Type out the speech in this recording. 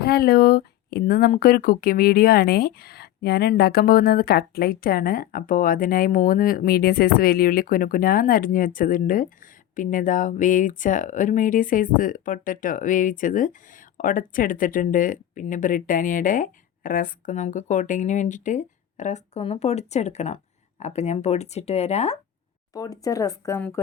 Hello, ഇന്ന് നമുക്കൊരു cooking video ആണേ. ഞാൻ ഉണ്ടാക്കാൻ പോകുന്നത് കട്ട്ലേറ്റ് ആണ്. അപ്പോൾ അതിനായി 3 മീഡിയം സൈസ് വലിയുള്ളി കുനുകുനാന്നരിഞ്ഞ് വെച്ചതുണ്ട്. പിന്നെ ഇതാ വേവിച്ച ഒരു medium size potato വേവിച്ചത് ഉടച്ചെടുത്തിട്ടുണ്ട്. പിന്നെ ബ്രിട്ടാനിയയുടെ റസ്ക് നമുക്ക് കോട്ടിങ്ങിന് വേണ്ടിയിട്ട് റസ്ക് ഒന്ന് പൊടിച്ചെടുക്കണം. അപ്പോൾ ഞാൻ പൊടിച്ചിട്ട് വരാം. പൊടിച്ച റസ്ക് നമുക്ക്